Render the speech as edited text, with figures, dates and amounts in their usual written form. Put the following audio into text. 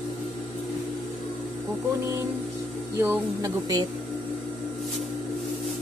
Kukunin yung nagupit.